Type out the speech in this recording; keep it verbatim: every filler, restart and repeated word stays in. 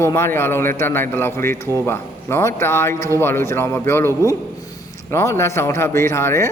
မတွေအားလုံးလည်းတတ်နိုင်တဲ့လောက်ကလေးထိုးပါနော်တအားကြီးထိုးပါလို့ကျွန်တော်မပြောလို့ဘူးနော်လက်ဆောင်ထပ်ပေးထားတယ်။